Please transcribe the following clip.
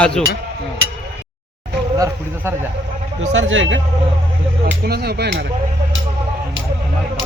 बाजू. दारपुडीचा सरजा. तो सरजा आहे का? आज कोणाचा पाहणार आहे?